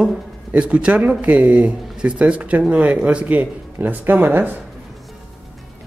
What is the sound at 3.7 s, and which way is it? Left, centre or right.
Speech, right.